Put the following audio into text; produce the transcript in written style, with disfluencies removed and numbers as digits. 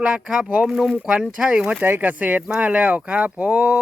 รักครับผมหนุ่มขวัญชัยหัวใจเกษตรมาแล้วครับผ